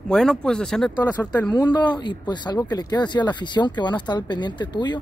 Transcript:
Bueno, pues desearle toda la suerte del mundo y pues algo que le quiera decir a la afición que van a estar al pendiente tuyo.